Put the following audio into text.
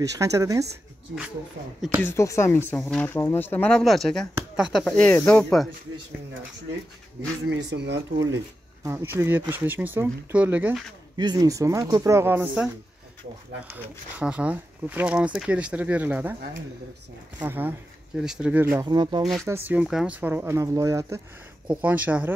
Qancha dedingiz? 290. 290 ming so'm, hurmatli obunachilar. Mana bularchi aka? Taxta DVP. 75 mingdan uchlik, 100 ming so'mdan to'rtlik. Ha, uchligi 75 ming so'm, to'rtligi 100 ming so'm. Ha, ko'proq olinsa, ha, ko'proq olinsa kelishtirib beriladi. Ha, kelishtirib beriladi. Hurmatli obunachilar, syomkamiz Farg'ona viloyati, Qo'qon shahri.